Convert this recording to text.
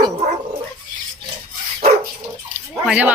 माझ्या.